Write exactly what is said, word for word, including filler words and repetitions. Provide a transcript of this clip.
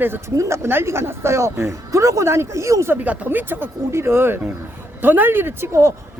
죽는다고 난리가 났어요. 예. 그러고 나니까 이용섭이가 더 미쳐갖고 우리를 예. 더 난리를 치고.